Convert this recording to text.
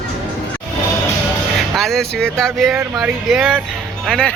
આજે શ્વેતાબેન, મારી બેન અને.